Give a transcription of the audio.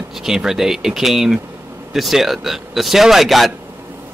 It came for a day. It came, the sale I got.